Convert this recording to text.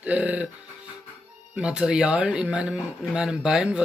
Material in meinem Bein,